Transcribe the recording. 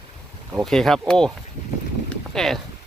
โอเคครับ โอ้ แหม่